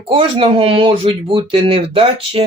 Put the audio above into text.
У кожного можуть бути невдачі.